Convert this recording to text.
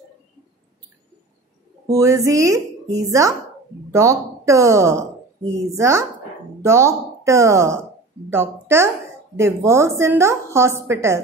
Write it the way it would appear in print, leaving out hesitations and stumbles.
Who is he? He's a doctor. He's a doctor. Doctor, they works in the hospital.